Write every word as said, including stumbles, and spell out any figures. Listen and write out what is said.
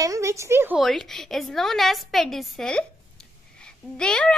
Which we hold is known as pedicel. There